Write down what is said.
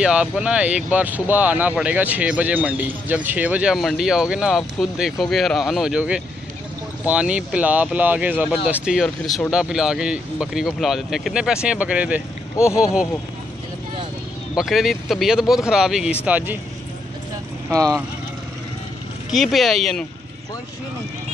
आपको ना एक बार सुबह आना पड़ेगा 6 बजे मंडी। जब 6 बजे आप मंडी आओगे ना, आप खुद देखोगे, हैरान हो जाओगे। पानी पिला पिला के ज़बरदस्ती और फिर सोडा पिला के बकरी को पिला देते हैं। कितने पैसे हैं बकरे ਦੇ? ओ हो हो, बकरे की तबीयत बहुत ख़राब ही उस्ताद जी। हाँ, ਕੀ ਪਿਆ ਇਹਨੂੰ? ਕੁਛ ਨਹੀਂ।